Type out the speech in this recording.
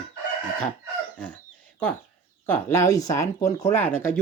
นะครับ ก็ลาวอีสานปนโคราชนะครับ